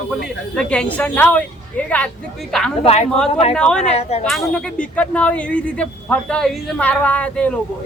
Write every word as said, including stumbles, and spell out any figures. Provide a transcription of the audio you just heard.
એટલે ગેંગસ્ટર ના હોય એ આજની કોઈ કાનૂનનું કઈ મહત્વ ના હોય ને, કાનૂનનો કઈ દિક્કત ના હોય, એવી રીતે ફરતા, એવી રીતે મારવા આવ્યા હતા એ લોકો.